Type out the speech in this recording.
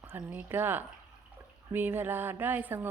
วันนี้ก็ มีเวลาได้สงบ